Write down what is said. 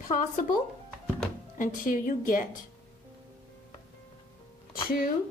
Possible until you get to